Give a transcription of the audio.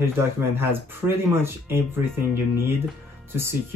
Document has pretty much everything you need to secure.